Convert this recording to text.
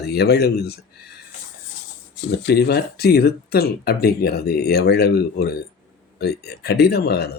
எவ்வளவு இந்த பிரிவாற்றி இருத்தல் அப்படிங்கிறது எவ்வளவு ஒரு கடினமானது.